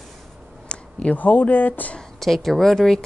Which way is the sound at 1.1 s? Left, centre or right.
Left.